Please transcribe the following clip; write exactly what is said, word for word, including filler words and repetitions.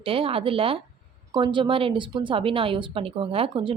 அதில் கொஞ்சமாக ரெண்டு ஸ்பூன் சபீனா யூஸ் பண்ணிக்கோங்க. கொஞ்சம்.